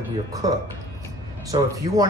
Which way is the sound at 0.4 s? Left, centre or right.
Centre.